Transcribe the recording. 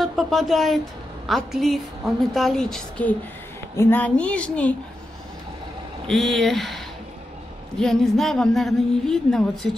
Попадает отлив, он металлический, и на нижний. И я не знаю, вам, наверное, не видно. Вот сейчас.